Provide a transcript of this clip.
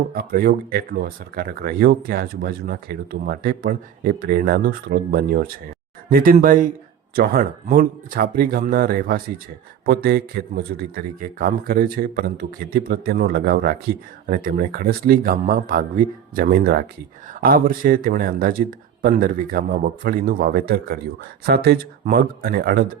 આ પ્રયોગ એટલો અસરકારક રહ્યો કે આજુબાજુના ખેડૂતો માટે પણ એ પ્રેરણાનું સ્ત્રોત બન્યો છે. નીતિનભાઈ ચૌહાણ મૂળ છાપરી ગામના રહેવાસી છે. પોતે ખેતમજૂરી તરીકે કામ કરે છે, પરંતુ ખેતી પ્રત્યેનો લગાવ રાખી અને તેમણે ખડસલી ગામમાં ભાગવી જમીન રાખી. આ વર્ષે તેમણે અંદાજિત 15 વીઘામાં મગફળીનું વાવેતર કર્યું, સાથે જ મગ અને અડદ.